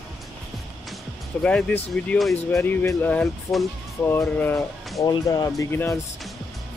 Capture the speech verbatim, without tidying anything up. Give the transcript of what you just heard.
So guys, this video is very well uh, helpful for uh, all the beginners.